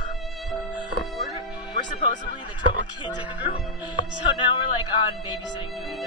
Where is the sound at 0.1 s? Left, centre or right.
Centre.